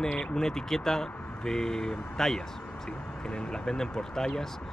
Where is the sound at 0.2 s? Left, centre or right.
Centre.